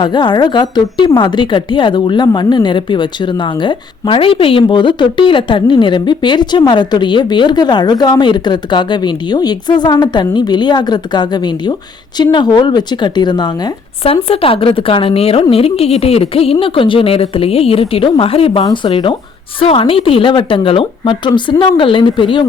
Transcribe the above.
அழகா தொட்டி மாதிரி கட்டி அது உள்ள மண்ணு நிரப்பி வச்சிருந்தாங்க. மழை பெய்யும் போது தொட்டியில தண்ணி நிரம்பி பேரிச்ச மரத்துடைய வேர்கள் அழுகாம இருக்கிறதுக்காக வேண்டியும் எக்ஸஸான தண்ணி வெளியாகிறதுக்காக வேண்டியும் சின்ன ஹோல் வச்சு கட்டியிருந்தாங்க. சன்செட் ஆகுறதுக்கான நேரம் நெருங்கிக்கிட்டே இருக்கு. இன்னும் கொஞ்ச நேரத்திலேயே இருட்டிடும், மஹரிபாங் சொல்லிடும். ஸோ அனைத்து இளவட்டங்களும் மற்றும் சின்னவங்கள்லேருந்து பெரியவங்க.